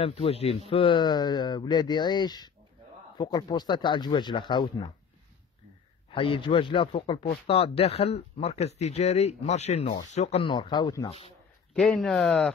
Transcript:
متواجدين في ولاد يعيش فوق البوسطه تاع الجواجله خاوتنا، حي الجواجله فوق البوسطه داخل مركز تجاري marché النور، سوق النور خاوتنا. كاين.